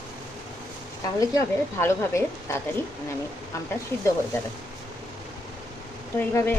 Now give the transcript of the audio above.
তাহলে কী হবে, ভালোভাবে তাড়াতাড়ি মানে আমটা সিদ্ধ হয়ে যাবে। তো এইভাবে।